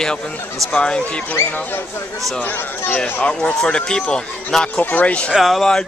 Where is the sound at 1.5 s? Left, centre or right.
Left.